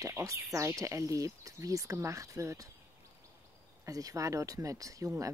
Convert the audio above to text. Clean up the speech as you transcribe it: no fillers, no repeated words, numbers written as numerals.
Der Ostseite erlebt, wie es gemacht wird. Also ich war dort mit jungen